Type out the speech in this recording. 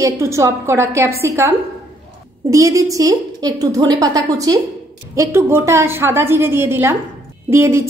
একটু চপ করা ক্যাপসিকাম, দিয়ে দিচ্ছি একটু ধনেপাতা কুচি, একটু গোটা সাদা জিরে দিয়ে দিলাম, দিয়ে দিচ্ছি।